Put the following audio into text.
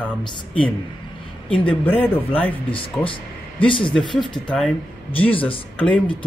Comes in. In the Bread of Life discourse, this is the fifth time Jesus claimed to